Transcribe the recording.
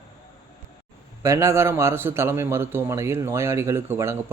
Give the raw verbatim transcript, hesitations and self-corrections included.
பென்னாகரம் அரசு தலைமை மருத்துவமனையில் நோயாளிகளுக்கு வழங்கப்படும்.